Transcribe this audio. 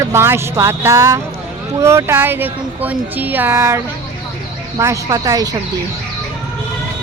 বাঁশ পাতা পুরোটাই দেখুন, কঞ্চি আর বাঁশ পাতা এইসব দিয়ে।